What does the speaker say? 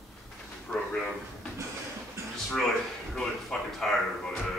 Program. I'm just really, really fucking tired, everybody.